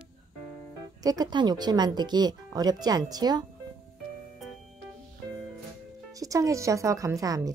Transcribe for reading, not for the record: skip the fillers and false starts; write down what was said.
깨끗한 욕실 만들기 어렵지 않지요? 시청해주셔서 감사합니다.